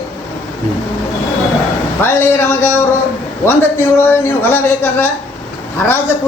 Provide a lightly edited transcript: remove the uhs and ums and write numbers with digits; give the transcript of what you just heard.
ಹೊಳ್ಳಿ ನಮಗೆ ಅವರು ಒಂದು ತಿಂಗಳು ನೀವು ಹೊಲ ಬೇಕಂದ್ರೆ ಹರಾಜು.